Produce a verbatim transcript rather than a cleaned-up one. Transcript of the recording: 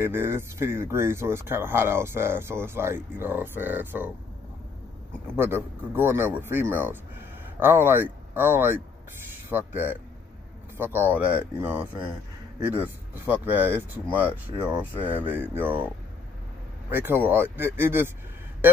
And it's fifty degrees, so it's kinda hot outside. So it's like, you know what I'm saying? So, but the, going there with females, I don't like, I don't like, fuck that. Fuck all that, you know what I'm saying? It just, fuck that, it's too much, you know what I'm saying? They, you know, they cover all, it, it just,